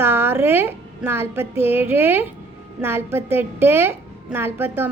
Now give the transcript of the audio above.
6, 47, 48, 49.